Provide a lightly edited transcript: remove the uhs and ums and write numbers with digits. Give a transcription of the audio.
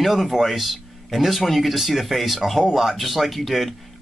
You know the voice. And this one you get to see the face a whole lot, just like you did.